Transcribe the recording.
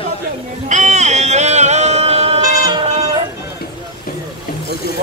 Bí ìyẹn.